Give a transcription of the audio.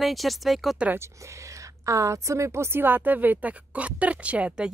Čerstvý kotrč. A co mi posíláte vy, tak kotrče teď.